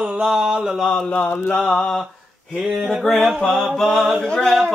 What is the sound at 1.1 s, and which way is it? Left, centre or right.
Speech, left.